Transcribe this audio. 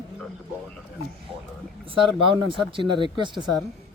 Sir బాగున్నాను sir. చిన్న request sir.